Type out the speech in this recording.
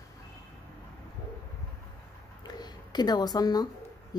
كده وصلنا.